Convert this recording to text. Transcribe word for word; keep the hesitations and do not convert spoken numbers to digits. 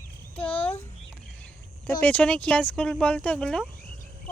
তো তো পেছনে কি গাছগুলো বলতো এগুলো?